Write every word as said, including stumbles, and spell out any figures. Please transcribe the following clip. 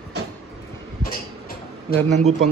नंगू.